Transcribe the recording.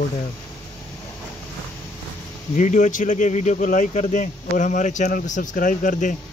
है। वीडियो अच्छी लगे वीडियो को लाइक कर दें और हमारे चैनल को सब्सक्राइब कर दें।